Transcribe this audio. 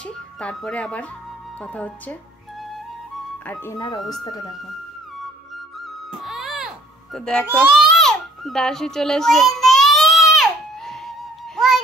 তারপরে আবার কথা হচ্ছে। আর এনার অবস্থাটা দেখো। তো দেখো দাসী চলে এসেছে।